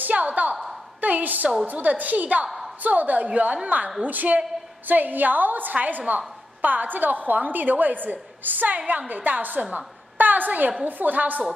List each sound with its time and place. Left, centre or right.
0.0 s a woman's voice: right
8.7 s a woman's voice: right
9.6 s a woman's voice: right
10.1 s a woman's voice: right